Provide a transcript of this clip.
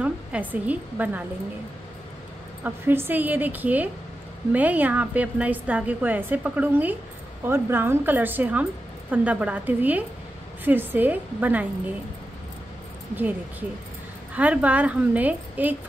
हम ऐसे ही बना लेंगे। अब फिर से ये देखिए, मैं यहाँ पे अपना इस धागे को ऐसे पकड़ूंगी और ब्राउन कलर से हम फंदा बढ़ाते हुए फिर से बनाएंगे। ये देखिए, हर बार हमने एक